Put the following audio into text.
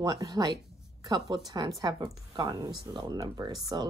One, like, couple times have gotten low numbers. So